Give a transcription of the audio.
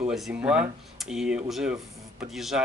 Была зима, и уже подъезжая.